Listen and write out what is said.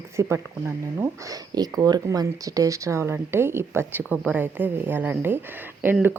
Mixie పట్టుకున్నాను నేను. ఈ కూరకు మంచి టేస్ట్ రావాలంటే ఈ పచ్చి కొబ్బరి అయితే వేయాలండి. ఎండు.